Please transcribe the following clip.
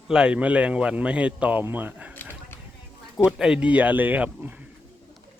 ไล่แมลงวันไม่ให้ตอมอะ กู๊ดไอเดียเลยครับ